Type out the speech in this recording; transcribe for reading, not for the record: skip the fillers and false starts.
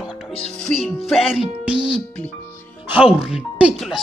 Tortoise feel very deeply how ridiculous.